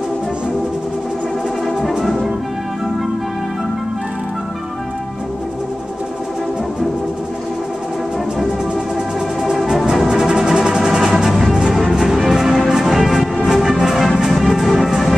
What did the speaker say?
(no speech)